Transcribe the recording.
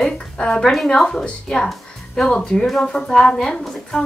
Brandy Melville is ja, wel wat duurder dan bijvoorbeeld H&M. Wat ik trouwens